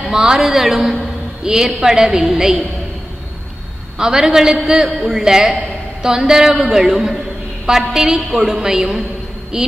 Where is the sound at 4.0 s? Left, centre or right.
Centre.